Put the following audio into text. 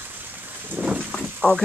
Okay.